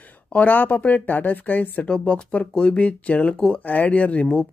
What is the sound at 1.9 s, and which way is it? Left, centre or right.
Speech, left.